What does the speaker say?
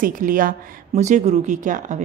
सीख लिया, मुझे गुरु की क्या आवश्यकता।